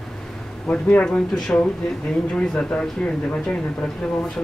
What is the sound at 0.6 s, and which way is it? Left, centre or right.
Speech, left.